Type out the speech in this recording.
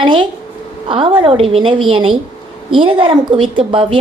ஆவலோடு வினவியனை இருகரம் குவித்து பவ்ய.